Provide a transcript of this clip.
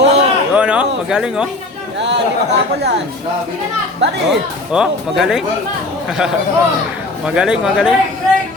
Yun, oh, magaling, oh. Yan, di makapol yan. Bati! Oh, magaling. Magaling, magaling.